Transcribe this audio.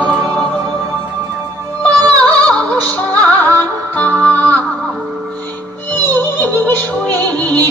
蒙山高，一水。